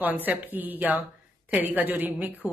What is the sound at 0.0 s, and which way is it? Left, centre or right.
A woman's voice, right.